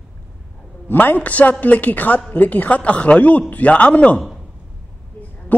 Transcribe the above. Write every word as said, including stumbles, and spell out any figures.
מה עם קצת לקיחת, לקיחת אחריות, יא אמנון?